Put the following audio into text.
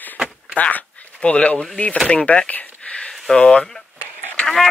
Ah, pull the little lever thing back. Oh, come on.